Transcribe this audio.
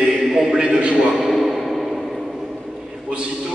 Comblé de joie. Aussitôt,